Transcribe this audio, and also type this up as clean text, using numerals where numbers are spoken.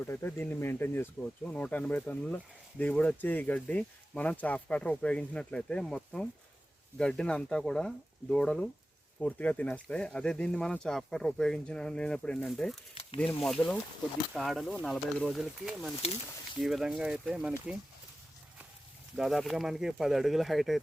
అయితే దీన్ని మెయింటైన్ చేసుకోవచ్చు. 180 టన్నుల దిగుబడి వచ్చే ఈ గడ్డి మనం చాఫ్ కట్టర్ ఉపయోగించినట్లయితే మొత్తం గడ్డిని అంతా కూడా దూడలు పూర్తిగా తినేస్తాయి. అదే దీన్ని మనం చాఫ్ కట్టర్ ఉపయోగించినప్పుడు ఏంటంటే దీని మొదలు కొద్ది కాడలు 45 రోజులకి మనకి ఈ విధంగా అయితే మనకి దాదాపుగా మనకి 10 అడుగుల హైట్ అయితే.